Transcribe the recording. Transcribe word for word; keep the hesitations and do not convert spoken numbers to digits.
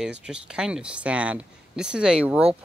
Is just kind of sad. This is a rural